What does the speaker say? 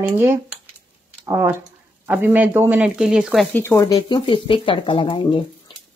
लेंगे और अभी मैं 2 मिनट के लिए इसको ऐसे ही छोड़ देती हूँ, फिर इस पर एक तड़का लगाएंगे।